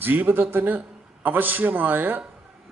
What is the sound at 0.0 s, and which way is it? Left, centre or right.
A man's voice, right.